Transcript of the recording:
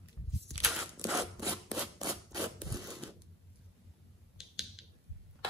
(no speech)